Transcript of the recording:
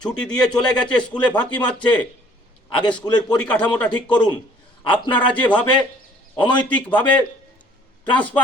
ছুটি দিয়ে চলে গেছে, স্কুলে ফাঁকি মারছে। আগে স্কুলের পরিকাঠামোটা ঠিক করুন। আপনারা যেভাবে অনৈতিকভাবে ট্রান্সফার।